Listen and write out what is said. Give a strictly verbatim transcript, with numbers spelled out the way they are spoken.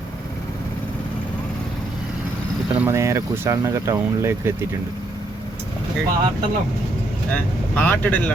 ഇപ്പം നമ്മൾ നേരെ കുശാൽ നഗർ ടൗണിലേക്ക് എത്തിയിട്ടുണ്ട്. പാട്ടെല്ലാം. പാട്ടിടില്ല.